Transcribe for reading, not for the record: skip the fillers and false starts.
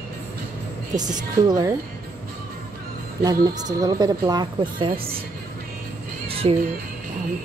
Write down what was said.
This is cooler, and I've mixed a little bit of black with this to